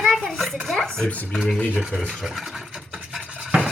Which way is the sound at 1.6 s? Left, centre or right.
Left.